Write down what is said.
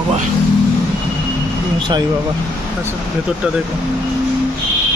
বাবা, সাই বাবা। আচ্ছা, ভেতরটা দেখো।